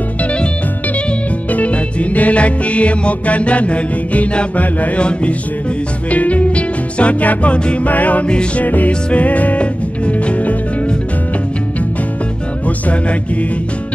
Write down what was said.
Natindelaki ye mokanda, nalingi nabala yo Michelisfe, soki akondima yo Michelisfe. Nabosanaki.